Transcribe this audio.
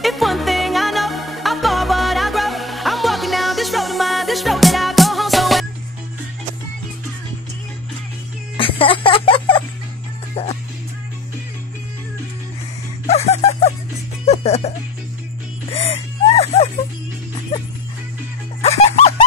If one thing I know, I fall but I grow. I'm walking down this road of mine, this road that I go home. So.